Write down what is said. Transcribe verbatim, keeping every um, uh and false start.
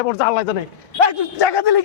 পড়ছে আল্লাহ জানে। এই তুই টাকা দিলি।